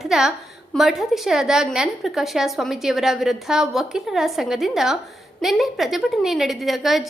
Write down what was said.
ಮಠದ ಮಠಾಧೀಶರಾದ ಜ್ಞಾನಪ್ರಕಾಶ ಸ್ವಾಮೀಜಿಯವರ ವಿರುದ್ಧ ವಕೀಲರ ಸಂಘದಿಂದ ನಿನ್ನೆ ಪ್ರತಿಭಟನೆ ನಡೆದಾಗ.